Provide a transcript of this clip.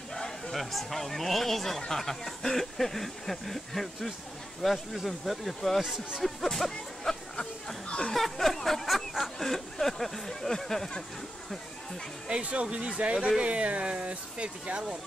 Dat is onnozelaar. Juist, Wesley zijn vettige puistjes. Ik zou je niet zeggen dat je 50 jaar wordt.